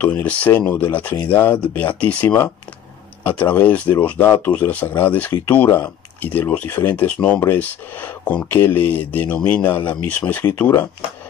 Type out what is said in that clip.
En el seno de la Trinidad Beatísima, a través de los datos de la Sagrada Escritura y de los diferentes nombres con que le denomina la misma Escritura.